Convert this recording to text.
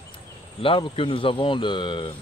L'arbre que nous avons